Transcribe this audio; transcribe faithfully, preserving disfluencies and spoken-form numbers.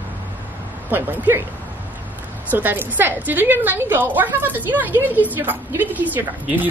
Point blank, period. So with that being said, it's either you're gonna let me go, or how about this? You know what? Give me the keys to your car. Give me the keys to your car. Give you.